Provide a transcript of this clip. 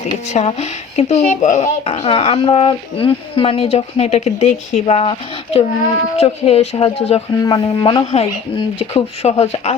ইচ্ছা। কিন্তু আমরা মানে যখন এটাকে দেখি বা চোখের সাহায্যে যখন মানে মনে হয় যে খুব সহজ।